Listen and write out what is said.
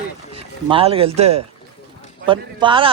माल गेलत पण पारा.